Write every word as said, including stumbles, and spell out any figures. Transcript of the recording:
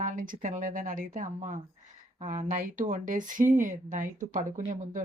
నుంచి తినలేదని అడిగితే అమ్మ నైట్ వండేసి నైట్ పడుకునే ముందు.